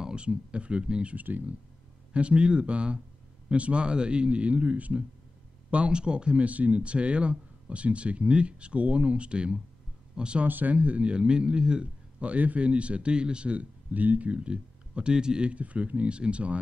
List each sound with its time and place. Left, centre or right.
0.0 s speech: right
1.1 s speech: right
2.1 s a man's voice: right
10.4 s a man's voice: right